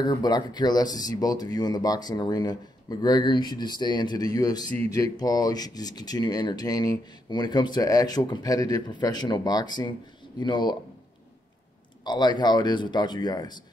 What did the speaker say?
But I could care less to see both of you in the boxing arena. McGregor, you should just stay into the UFC. Jake Paul, you should just continue entertaining. But when it comes to actual competitive professional boxing, you know, I like how it is without you guys.